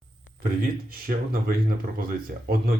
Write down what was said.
Привіт, ще одна вигідна пропозиція. Одно.